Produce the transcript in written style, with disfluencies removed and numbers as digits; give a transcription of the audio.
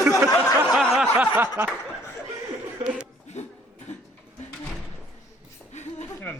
Nie wiem.